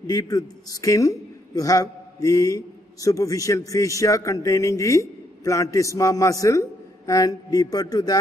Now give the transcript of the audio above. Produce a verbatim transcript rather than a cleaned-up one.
Deep to skin, you have the superficial fascia containing the platysma muscle, and deeper to that.